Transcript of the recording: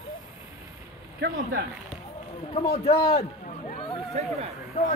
Come on, Dan. Come on, Dan. Take him out. Come on.